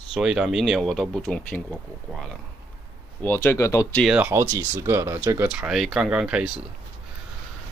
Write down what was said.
所以呢，明年我都不种苹果苦瓜了。我这个都结了好几十个了，这个才刚刚开始。